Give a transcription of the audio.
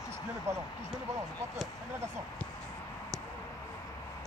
Touche bien le ballon, touche bien le ballon, n'aie pas peur. Un grand garçon.